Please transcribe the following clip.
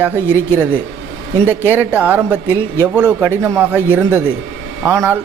இருக்கிறது. இந்த கேரட் ஆரம்பத்தில் எவ்வளவு கடினமாக இருந்தது. ஆனால்.